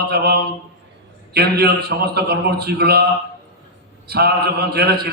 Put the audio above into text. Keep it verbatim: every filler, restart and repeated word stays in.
এবং কেন্দ্রীয় সমস্ত কর্মসূচিগুলো স্যার যখন জেলে ছিলেন।